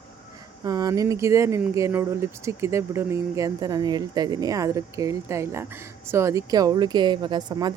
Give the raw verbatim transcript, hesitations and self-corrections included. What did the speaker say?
ನಿನಗಿದೆ, ನಿನಗೆ ನೋಡು ಲಿಪ್ಸ್ಟಿಕ್ ಇದೆ ಬಿಡು ನಿನಗೆ ಅಂತ ನಾನು ಹೇಳ್ತಾ ಇದ್ದೀನಿ, ಆದರೂ ಕೇಳ್ತಾ ಇಲ್ಲ. ಸೊ ಅದಕ್ಕೆ ಅವಳಿಗೆ ಇವಾಗ ಸಮಾಧಾನ.